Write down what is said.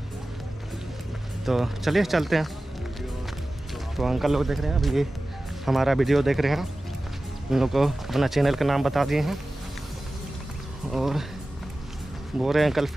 तो चलिए चलते हैं। तो अंकल लोग देख रहे हैं अभी ये हमारा वीडियो देख रहे हैं, उन लोग को अपना चैनल का नाम बता दिए हैं और बोल रहे हैं अंकल।